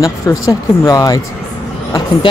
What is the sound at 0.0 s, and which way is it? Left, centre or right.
Speech, centre.